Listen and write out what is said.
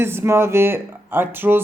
Romatizma ve artroz.